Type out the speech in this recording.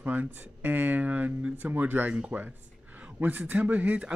Front and some more Dragon Quest. When September hits, I